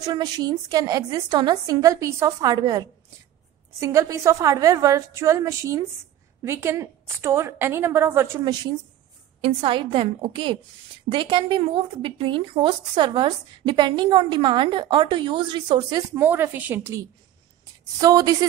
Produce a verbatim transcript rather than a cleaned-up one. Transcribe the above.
Machines can exist on a single piece of hardware. Single piece of hardware virtual machines, we can store any number of virtual machines inside them. Okay, they can be moved between host servers depending on demand or to use resources more efficiently. So this is